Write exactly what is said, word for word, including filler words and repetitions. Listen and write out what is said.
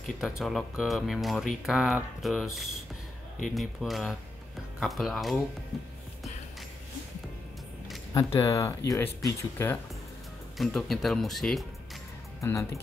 Kita colok ke memory card, terus ini buat kabel A U X, ada U S B juga untuk nyetel musik. Nah, nanti.